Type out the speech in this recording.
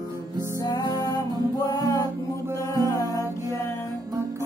Bisa membuatmu bahagia. Maka.